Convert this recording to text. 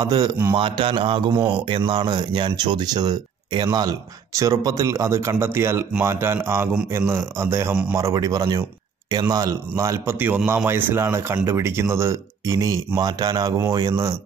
അത് മാറ്റാൻ ആകുമോ എന്നാണ് ഞാൻ ചോദിച്ചത്. എന്നാൽ ചെറുപ്പത്തിൽ അത് കണ്ടെത്തിയാൽ മാറ്റാൻ ആകും എന്ന് അദ്ദേഹം മറുപടി പറഞ്ഞു. എന്നാൽ 41-ാം വയസ്സിലാണ് കണ്ടുപിടിക്കുന്നത്. ഇനി മാറ്റാനാകുമോ എന്ന്.